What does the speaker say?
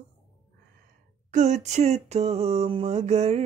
कुछ तो मगर।